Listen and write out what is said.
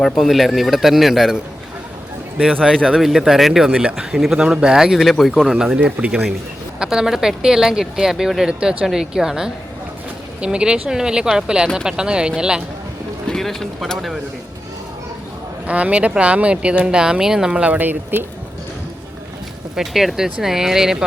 കുഴപ്പമൊന്നുമില്ലായിരുന്നു, ഇവിടെ തന്നെ ഉണ്ടായിരുന്നു. ദൈവം സഹായിച്ചു, അത് വലിയ തരേണ്ടി വന്നില്ല. ഇനിയിപ്പോൾ നമ്മുടെ ബാഗ് ഇതിലേ പോയിക്കോണ്ടുണ്ട്, അതിന്റെ പിടിക്കണം ഇനി. അപ്പോൾ നമ്മുടെ പെട്ടിയെല്ലാം കിട്ടി. അബി ഇവിടെ എടുത്തു വെച്ചോണ്ടിരിക്കുവാണ്. ഇമിഗ്രേഷനൊന്നും വലിയ കുഴപ്പമില്ലായിരുന്നു, പെട്ടെന്ന് കഴിഞ്ഞല്ലേ? ഇമിഗ്രേഷൻ പടപട പരിപാടി. ആമിയുടെ പ്രാമ കിട്ടിയതുകൊണ്ട് ആമീനെ നമ്മൾ അവിടെ ഇരുത്തി. പെട്ടി എടുത്ത് വെച്ച് നേരെ ഇനി.